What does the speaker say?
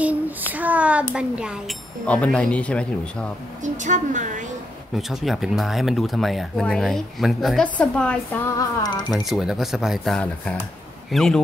จินชอบบันได อ๋อบันไดนี้ใช่ไหมที่หนูชอบ จินชอบไม้ หนูชอบทุกอย่างเป็นไม้มันดูทำไมอ่ะมันยังไงมัน แล้วก็สบายตา มันสวยแล้วก็สบายตาเหรอคะนี่รู้